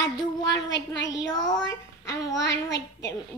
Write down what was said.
I do one with my Lord and one with